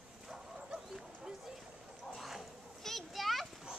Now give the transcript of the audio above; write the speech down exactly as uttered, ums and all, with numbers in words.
Hey, Dad.